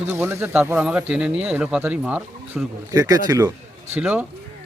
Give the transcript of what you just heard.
শুধু বলেছে, তারপর আমাকে টেনে নিয়ে এলোপাতাড়ি মার শুরু করেছে। কে কে ছিল? ছিল।